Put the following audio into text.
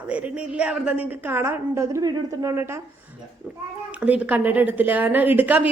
വരണില്ല. അവിടെ നിങ്ങൾക്ക് കാണാനുണ്ടോ? അതിൽ വീഡിയോ എടുത്തിട്ടുണ്ടോ കേട്ടാ? അത് ഇപ്പൊ കണ്ടിട്ട് എടുത്തില്ല, കാരണം എടുക്കാൻ.